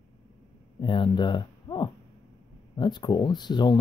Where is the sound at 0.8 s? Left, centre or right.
Centre.